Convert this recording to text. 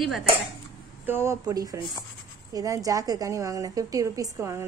பார்த்தாங்க டோவோ பொடி ஃப்ரெண்ட்ஸ். இதுதான் ஜாக்குக்கானி வாங்கினேன். 50 ருபீஸ்க்கு வாங்கினேன்.